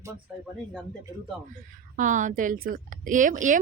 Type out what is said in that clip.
Ribbons type అని ఇంక అంతే పెరుగుతూ ఉంటాయి. తెలుసు. ఏం ఏం.